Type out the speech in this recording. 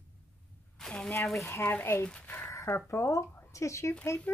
And now we have a purple tissue paper.